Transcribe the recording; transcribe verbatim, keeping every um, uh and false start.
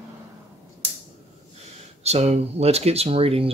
So let's get some readings.